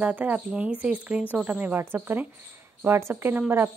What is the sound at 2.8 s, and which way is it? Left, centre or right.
Speech, right.